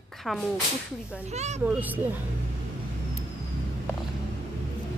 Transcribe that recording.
খামু কুসুরি পানি। মরুস না।